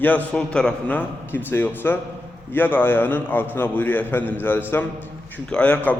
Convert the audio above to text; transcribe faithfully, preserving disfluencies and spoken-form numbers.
Ya sol tarafına kimse yoksa ya da ayağının altına buyuruyor Efendimiz Aleyhisselam. Çünkü ayakkabı.